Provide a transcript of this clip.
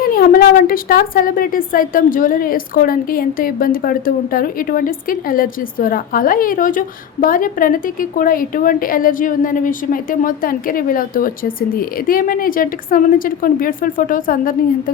అమలా వంటి star celebrities సైతం jewellery వేసుకోవడానికి ఎంతో ఇబ్బంది పడుతూ ఉంటారు ఇటువంటి స్కిన్ ఎలర్జీస్ ద్వారా. అలా ఈ రోజు భార్య ప్రణతికి కూడా ఇటువంటి ఎలర్జీ ఉందనే విషయం అయితే మొత్తానికి రివీల్ అవుతూ వచ్చేసింది. ఇది ఏమైనా ఈ జంటకు సంబంధించిన కొన్ని బ్యూటిఫుల్ ఫొటోస్ అందరినీ ఎంత